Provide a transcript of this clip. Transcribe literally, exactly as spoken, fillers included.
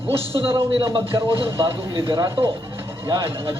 Gusto na raw nilang magkaroon ng bagong liderato. Yan ang